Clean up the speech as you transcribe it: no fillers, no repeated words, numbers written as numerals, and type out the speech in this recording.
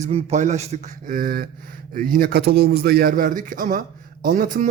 Bunu paylaştık. Yine kataloğumuzda yer verdik ama anlatılması